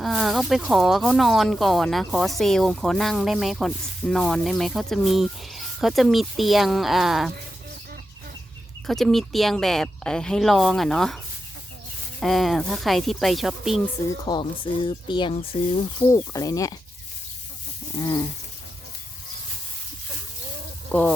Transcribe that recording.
ก็ไปขอเขานอนก่อนนะ ขอเซลล์ขอนั่งได้ไหมขอนอนได้ไหมเขาจะมีเตียงแบบให้ลองอ่ะเนาะ เออถ้าใครที่ไปช้อปปิ้งซื้อของซื้อเตียงซื้อฟูกอะไรเนี่ย ก็